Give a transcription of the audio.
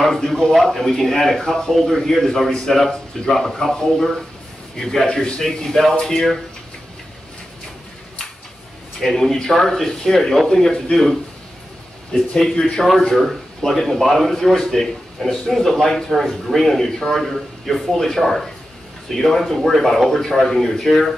Arms do go up, and we can add a cup holder here. There's already set up to drop a cup holder. You've got your safety belt here. And when you charge this chair, the only thing you have to do is take your charger, plug it in the bottom of the joystick, and as soon as the light turns green on your charger, you're fully charged. So you don't have to worry about overcharging your chair.